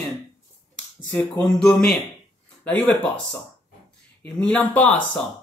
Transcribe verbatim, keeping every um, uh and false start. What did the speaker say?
Secondo me la Juve passa, il Milan passa.